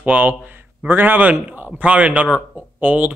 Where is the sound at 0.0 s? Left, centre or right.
Right.